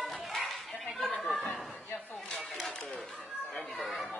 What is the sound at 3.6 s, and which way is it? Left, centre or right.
Chatter, left.